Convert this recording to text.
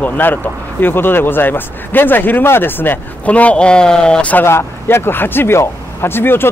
になるということでございます。現在昼間はですね、この差が約8秒、8秒ちょっ